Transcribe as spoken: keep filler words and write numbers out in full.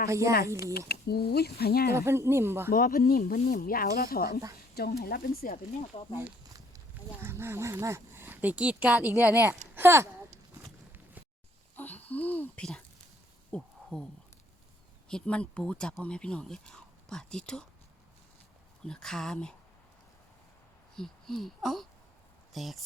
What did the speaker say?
พญาอีหลี อุ้ยพญา แต่ว่าเพิ่นนิ่มบ่ บ่เพิ่นนิ่มเพิ่นนิ่มอย่าเอาเราเถอะจงให้เราเป็นเสือเป็นแนวต่อไป มามามาได้กรีดการดอีกแล้วเนี่ยฮะอื้อหือพี่นะโอ้โหเฮ็ดมันปูจับพ่อแม่พี่น้องเอ้ยปาติโตนะคะแม่อื้อหือเอ้าแตก